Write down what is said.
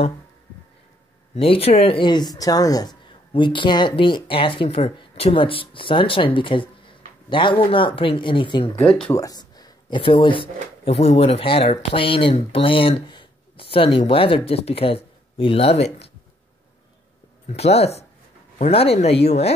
Nature is telling us we can't be asking for too much sunshine because that will not bring anything good to us. If we would have had our plain and bland sunny weather just because we love it. And plus, we're not in the U.S.